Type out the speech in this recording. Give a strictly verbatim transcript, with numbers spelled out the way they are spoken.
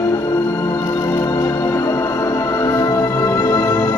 (no speech)